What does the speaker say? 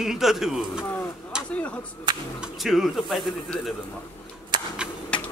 得头。啊，那是也好吃。就是摆在那里来了嘛。